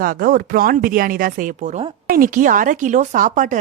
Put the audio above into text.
ஒரு ப்ரான் பிரியாணி தான் செய்ய போகிறோம். இன்னைக்கு 1/2 கிலோ சாப்பாட்டு.